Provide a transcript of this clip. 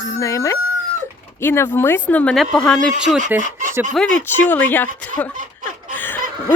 З ними. І навмисно мене погано чути, щоб ви відчули, як то.